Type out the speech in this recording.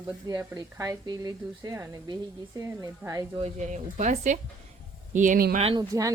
બધી આપણી ખાઈ પી લીધું છે અને બેહી ગઈ છે અને ભાઈ જો જે ઊભા છે એ એની માનું ધ્યાન.